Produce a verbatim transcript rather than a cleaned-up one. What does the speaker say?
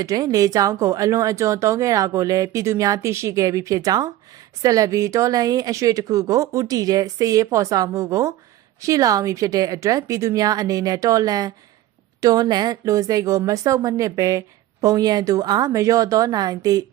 တွင်လေကြောင်းကိုအလွန်အကျွံသုံးခဲ့တာကိုလည်းပြည်သူများသိရှိခဲ့ပြီးဖြစ်ကြောင်းဆက်လက်ပြီးတော်လှန်ရေးအရွှေ့တစ်ခုကိုဦးတည်တဲ့စစ်ရေးဖော်ဆောင်မှုကိုရှိလာအောင်ဖြစ်တဲ့အတွက်ပြည်သူများအနေနဲ့တော်လှန်တွန်းလှန်လိုစိတ်ကိုမဆုတ်မနစ်ပဲဘုံရန်သူအားမလျော့သောနိုင်သည့်။